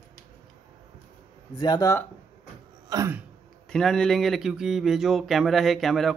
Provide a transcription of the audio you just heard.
ज़्यादा थिनर नहीं लेंगे क्योंकि ये जो कैमरा है कैमरा।